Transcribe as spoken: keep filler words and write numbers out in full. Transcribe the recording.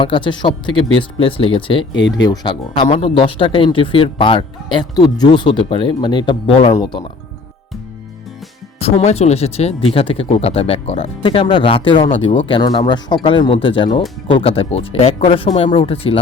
আমার কাছে সব থেকে বেস্ট প্লেস লেগেছে এই ঢেউ সাগর। সামান্য দশ টাকা এন্ট্রি ফি এর পার্ক এত জোস হতে পারে, মানে এটা বলার মতো না। সময় চলে এসেছে দীঘা থেকে কলকাতায় ব্যাক করার। থেকে আমরা রাতে রওনা দিব, কেননা আমরা সকালের মধ্যে যেন কলকাতায় পৌঁছে। ব্যাক করার সময় আমরা উঠেছিলাম।